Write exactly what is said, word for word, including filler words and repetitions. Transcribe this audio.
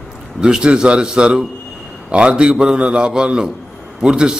దృష్టిని సారిస్తారు. ఆర్థికపరమైన లాభాలను పూర్తి.